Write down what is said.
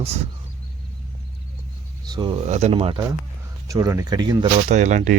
So అదనమాట. చూడండి, కడిగిన తర్వాత ఎలాంటి.